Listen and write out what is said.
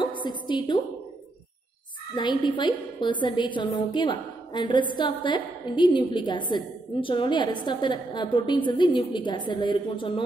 60 to 95% சொன்னோம், ஓகேவா? And rest of the in the nucleic acid சொன்னோம் இல்லையா? Rest of the proteins வந்து நியூக்ளிக் ஆசிட்ல இருக்கும்னு சொன்னோம்.